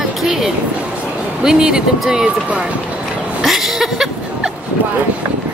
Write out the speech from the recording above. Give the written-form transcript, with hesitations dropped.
Have kids. We needed them 2 years apart. Why?